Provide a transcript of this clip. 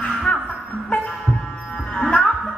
ข้าวสักเม็ด น้ำสัก